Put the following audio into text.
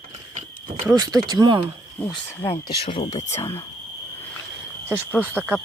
Просто тьма. Ус, гляньте, що робиться воно. Це ж просто капець.